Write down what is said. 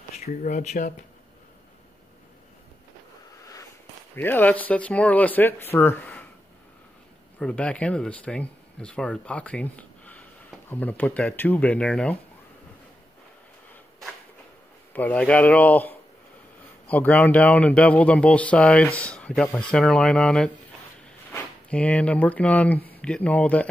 Street Rod Shop. Yeah, that's more or less it for the back end of this thing as far as boxing. I'm gonna put that tube in there now. But I got it all ground down and beveled on both sides. I got my center line on it. And I'm working on getting all the